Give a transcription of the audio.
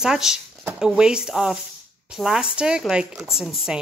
Such a waste of plastic, like it's insane.